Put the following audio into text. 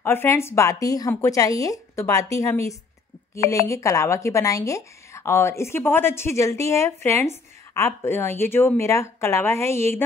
और फ्रेंड्स बाती हमको चाहिए, तो बाती हम इसकी लेंगे, कलावा की बनाएंगे और इसकी बहुत अच्छी जलती है। फ्रेंड्स आप ये जो मेरा कलावा है ये एकदम